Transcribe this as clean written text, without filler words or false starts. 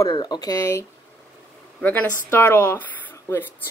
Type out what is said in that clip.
Order, okay? We're gonna start off with